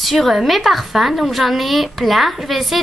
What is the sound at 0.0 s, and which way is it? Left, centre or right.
A woman's voice, centre.